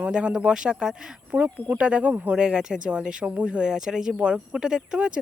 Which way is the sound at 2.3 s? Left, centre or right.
Centre.